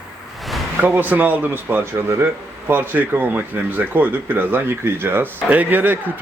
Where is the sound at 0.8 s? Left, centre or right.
Right.